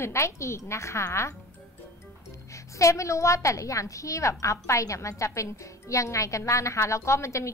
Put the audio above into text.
ๆได้อีกนะคะ เซฟไม่รู้ว่าแต่ละอย่างที่แบบอัพไปเนี่ยมันจะเป็นยังไงกันบ้างนะคะ แล้วก็มันจะมี